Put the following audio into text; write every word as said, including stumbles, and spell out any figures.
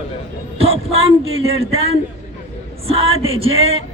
Toplam gelirden sadece